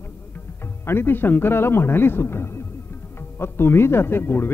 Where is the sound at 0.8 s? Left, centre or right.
Left.